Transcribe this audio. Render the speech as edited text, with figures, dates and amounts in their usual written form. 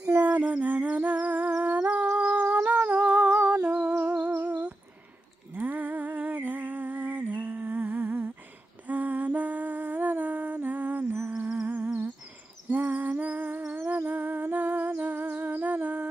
La na na na na na na na na. Na na na. Na na na na na na. La na na na na na na na.